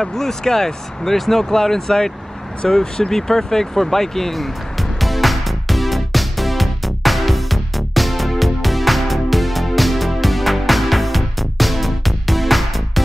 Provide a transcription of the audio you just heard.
Blue skies, there's no cloud in sight, so it should be perfect for biking.